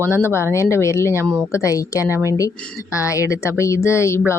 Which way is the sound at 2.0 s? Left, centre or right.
Right.